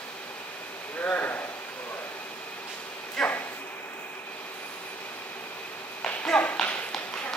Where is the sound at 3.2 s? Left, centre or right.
Centre.